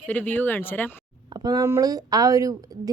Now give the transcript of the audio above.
ഒരു വ്യൂ കാണിച്ചു തരാം. അപ്പോൾ നമ്മൾ ആ ഒരു.